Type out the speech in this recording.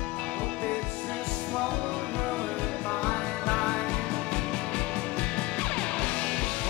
I hope it just won't ruin my life.